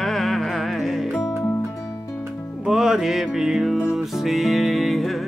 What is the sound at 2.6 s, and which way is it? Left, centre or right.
Music, centre.